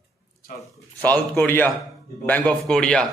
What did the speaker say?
South Korea, Bank of Korea.